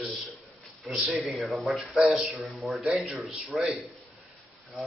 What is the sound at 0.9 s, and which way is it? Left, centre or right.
Speech, centre.